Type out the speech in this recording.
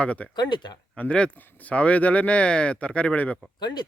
ಆಗುತ್ತೆ. ಖಂಡಿತ. ಅಂದರೆ ಸಾವಯವದಲ್ಲೇ ತರಕಾರಿ ಬೆಳಿಬೇಕು. ಖಂಡಿತ.